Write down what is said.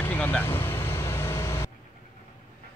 Working on that.